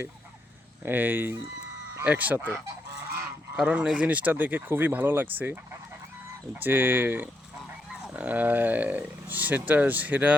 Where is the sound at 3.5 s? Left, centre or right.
Centre.